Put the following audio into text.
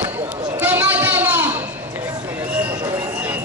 Comme Adama.